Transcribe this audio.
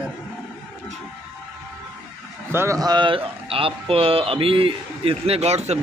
Sir, आप अभी इतने गौर से।